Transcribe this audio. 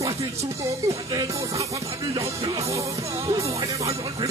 What it should go, boy, they goes off of the young. Boy, them a run.